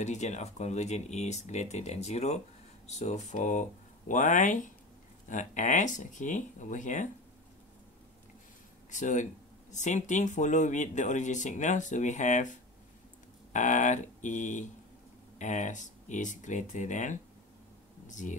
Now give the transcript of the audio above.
Region of convergence is greater than 0. So for Y S, okay, over here. So same thing, follow with the origin signal. So we have R E S is greater than 0.